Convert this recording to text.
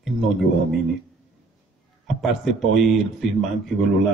E non gli uomini. A parte poi il film anche quello là.